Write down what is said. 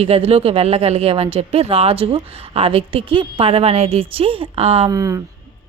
గదిలోకి వెళ్ళగలిగావని చెప్పి రాజు ఆ వ్యక్తికి పదవి అనేది ఇచ్చి.